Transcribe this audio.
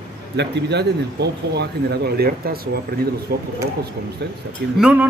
¿La actividad en el Popo ha generado alertas o ha prendido los focos rojos con ustedes? Aquí en No, no.